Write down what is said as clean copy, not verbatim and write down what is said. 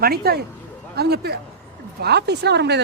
வனிதா அவங்க ஆஃபீஸ்லாம் வர முடியாது.